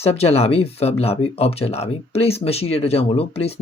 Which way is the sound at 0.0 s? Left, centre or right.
Left.